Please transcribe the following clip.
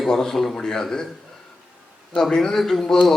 குறை சொல்ல முடியாது. அப்படி இருந்துட்டு இருக்கும்போது.